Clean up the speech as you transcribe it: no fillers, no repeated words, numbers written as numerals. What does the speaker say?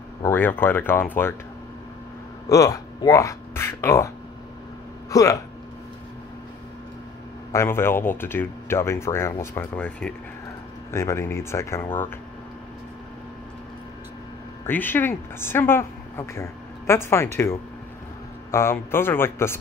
Where we have quite a conflict. Ugh, wah, psh, ugh, huh. I'm available to do dubbing for animals, by the way, if anybody needs that kind of work. Are you shitting Simba? Okay, that's fine too. Those are like the